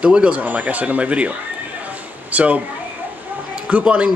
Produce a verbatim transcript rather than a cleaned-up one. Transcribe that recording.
the Wiggles on, like I said in my video. So, couponing.